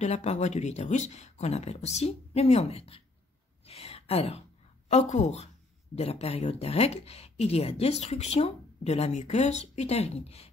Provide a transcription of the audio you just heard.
De la paroi de l'utérus qu'on appelle aussi le myomètre. Alors, au cours de la période des règles, il y a destruction de la muqueuse utérine.